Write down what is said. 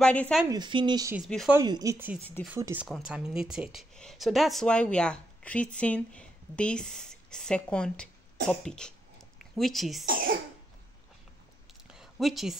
By the time you finish it, before you eat it, the food is contaminated. So that's why we are treating this second topic, which is.